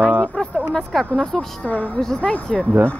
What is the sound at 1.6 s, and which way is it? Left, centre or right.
Speech, left.